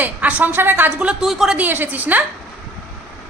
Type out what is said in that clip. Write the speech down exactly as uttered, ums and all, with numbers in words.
আর সংসারের কাজগুলো তুই করে দিয়ে এসেছিস না?